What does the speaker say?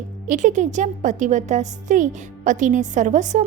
એટલે કે જેમ પતિવ્રતા સ્ત્રી પતિને સર્વસ્વ.